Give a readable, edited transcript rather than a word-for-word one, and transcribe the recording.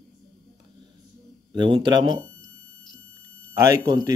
De un tramo hay continuidad.